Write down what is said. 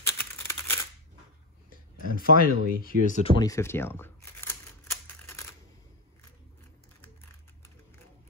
And finally, here's the 2050 Elk.